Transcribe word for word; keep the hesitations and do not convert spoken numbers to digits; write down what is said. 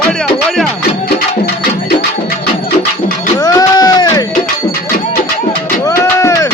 ஓடியா ஓடியா. ஏய். ஓய்.